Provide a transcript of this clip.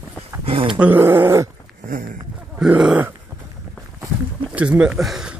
Just met.